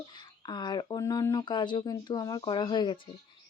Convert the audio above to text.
আর অন্য অন্য কাজও কিন্তু আমার করা হয়ে গেছে।